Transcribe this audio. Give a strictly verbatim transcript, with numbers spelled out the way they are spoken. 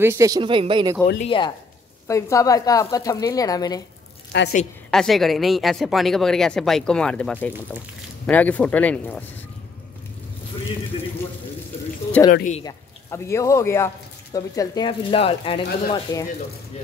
Station Faheem भाई ने खोल लिया है। फ़हीम साहब, आपका आपका थंबनेल लेना मैंने। ऐसे ही ऐसे करें, नहीं ऐसे पानी का पकड़ के ऐसे बाइक को मार दे बस एक मतलब। मैंने आपकी फ़ोटो लेनी है बस। चलो ठीक है, अब ये हो गया तो अभी चलते हैं फिलहाल ऐनक बनवाते हैं।